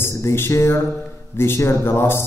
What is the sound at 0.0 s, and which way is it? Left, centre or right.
A man's voice, left.